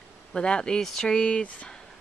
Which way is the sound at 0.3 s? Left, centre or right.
Centre.